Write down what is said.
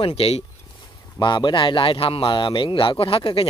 Anh chị. Mà bữa nay lai thăm mà miễn lỡ có thất á cả nhà.